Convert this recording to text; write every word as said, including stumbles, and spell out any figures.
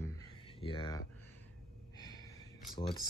Yeah. So let's